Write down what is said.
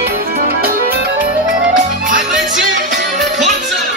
Hai băieții, forță!